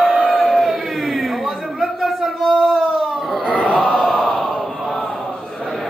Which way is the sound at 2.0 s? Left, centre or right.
Centre.